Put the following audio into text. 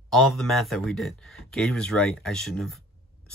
All of the math that we did. Gage was right. I shouldn't have.